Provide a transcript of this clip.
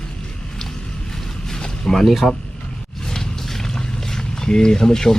ประมาณนี้ครับ โอเคท่านผู้ชม